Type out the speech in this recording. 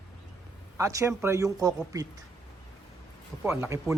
At syempre yung coco peat. Ito po, ang laki po.